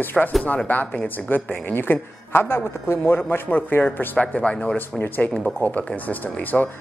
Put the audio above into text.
Stress is not a bad thing, it's a good thing. And you can have that with a much more clear perspective, I noticed, when you're taking Bacopa consistently. So